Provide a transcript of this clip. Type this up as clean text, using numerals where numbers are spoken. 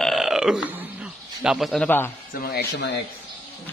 Tapos ano pa? Sa mga ex, sa mga ex.